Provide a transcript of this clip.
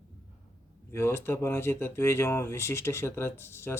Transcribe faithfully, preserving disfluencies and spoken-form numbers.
व्यवस्थापनाची तत्त्वे जेव्हा विशिष्ट क्षेत्राच्या.